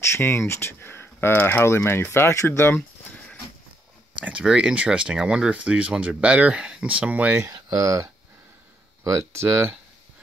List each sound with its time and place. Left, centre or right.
0.1 s speech: left
4.2 s speech: centre
7.5 s speech: right